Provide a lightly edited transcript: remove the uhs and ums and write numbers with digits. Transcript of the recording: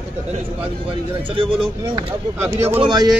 चलिए बोलो, आखिरी बोलो भाई।